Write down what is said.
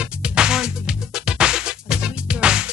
The cornfield. A sweet girl.